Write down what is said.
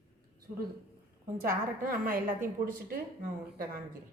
சுடுது, கொஞ்சம் ஆறட்டும். அம்மா எல்லாத்தையும் பிடிச்சிட்டு நான் உங்கள்கிட்ட காமிக்கிறேன்.